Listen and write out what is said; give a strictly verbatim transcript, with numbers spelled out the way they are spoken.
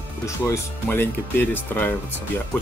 Пришлось маленько перестраиваться. Я